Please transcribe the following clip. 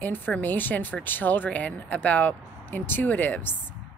information for children about intuitives.